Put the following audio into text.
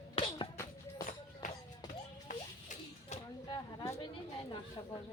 ফোনটা হারাবে নি, নাই নষ্ট করবে।